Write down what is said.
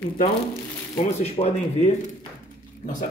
Então, como vocês podem ver, nossa